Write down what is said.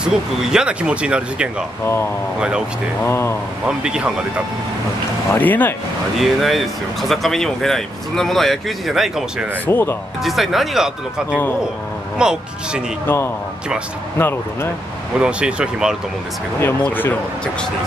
すごく嫌な気持ちになる事件がこの間起きて、万引き犯が出たと。ありえない。ありえないですよ。風上にも置けない。そんなものは野球人じゃないかもしれない。そうだ。実際何があったのかっていうのを、まあお聞きしに来ました。なるほどね。もちろん新商品もあると思うんですけども、いやもちろんチェックしに。